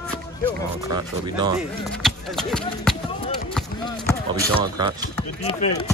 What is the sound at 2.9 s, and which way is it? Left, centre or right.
Basketball bounce, centre.